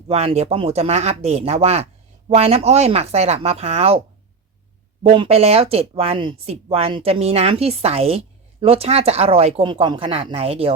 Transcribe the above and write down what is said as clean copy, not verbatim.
วันเดี๋ยวป้าหมูจะมาอัปเดตนะว่าไวน์น้ำอ้อยหมักไซรัปมะพร้าว บ่มไปแล้ว 7 วัน 10 วันจะมีน้ำที่ใส รสชาติจะอร่อยกลมกล่อมขนาดไหนเดี๋ยว